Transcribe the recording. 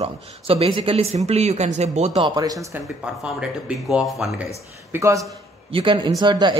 Wrong. So basically, simply you can say both the operations can be performed at a big O of 1, guys, because you can insert the